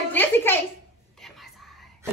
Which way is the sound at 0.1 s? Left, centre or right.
Centre.